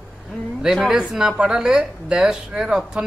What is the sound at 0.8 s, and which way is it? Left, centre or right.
A man's voice, centre.